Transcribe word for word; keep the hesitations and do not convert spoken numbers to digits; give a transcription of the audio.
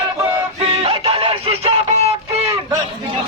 ধানের শীষে ভোট দিন।